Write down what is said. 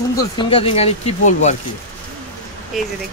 সুন্দর ফিঙ্গারিং, আমি কি বলবো আর কি। এই যে।